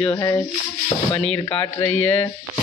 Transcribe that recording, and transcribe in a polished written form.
जो है पनीर काट रही है।